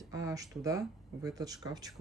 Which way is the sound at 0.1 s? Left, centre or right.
Centre.